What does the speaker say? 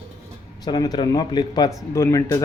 चला मित्रांनो, आपले एक 5-2 मिनटं.